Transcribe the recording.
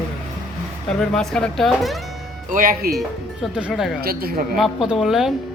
তারপর মাঝখানেরটা? ওই একই। 1400 টাকা। 1400 টাকা। মাপ কত বললেন?